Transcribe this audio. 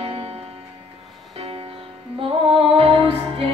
Most